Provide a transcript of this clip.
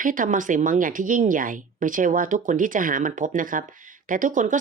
ให้ทำบางสิ่งบางอย่างที่ยิ่งใหญ่ ไม่ใช่ว่าทุกคนที่จะหามันพบนะครับ แต่ทุกคนก็